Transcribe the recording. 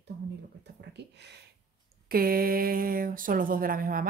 Esto es un hilo que está por aquí, que son los dos de la misma